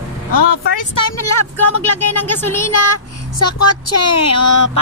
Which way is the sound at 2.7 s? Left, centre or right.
Left.